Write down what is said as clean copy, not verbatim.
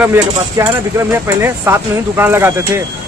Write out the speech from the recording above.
भैया के पास। क्या है ना, विक्रम भैया पहले साथ में ही दुकान लगाते थे।